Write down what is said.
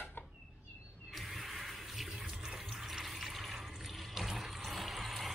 (no speech)